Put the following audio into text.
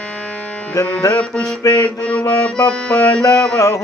गंध पुष्पे दुर्वा बाप्पा लावा.